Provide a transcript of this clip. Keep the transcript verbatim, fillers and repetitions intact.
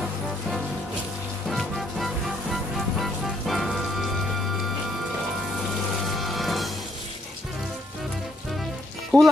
Hoe